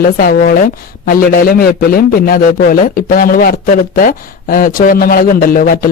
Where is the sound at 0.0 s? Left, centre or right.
Left.